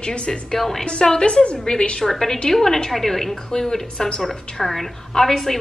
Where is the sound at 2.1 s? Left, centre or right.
Centre.